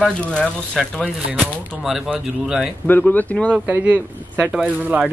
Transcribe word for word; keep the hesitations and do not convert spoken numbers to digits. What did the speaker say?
जो है वो सेट वाइज लेना हो तो हमारे पास जरूर आए। बिल्कुल, बस तीनों मतलब कह लीजिए सेट वाइज मतलब।